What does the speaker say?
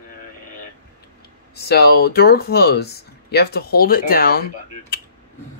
So, door close. You have to hold it down.